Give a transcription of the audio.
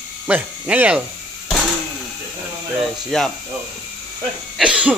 Weh, ngeyel. Oke, siap.